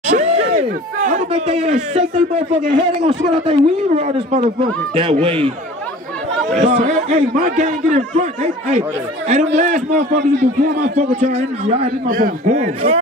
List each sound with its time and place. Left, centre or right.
0.0 s speech: right
6.5 s speech: right